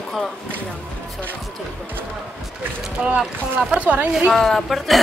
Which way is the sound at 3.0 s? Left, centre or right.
Centre.